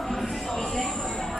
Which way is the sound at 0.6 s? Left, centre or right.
Centre.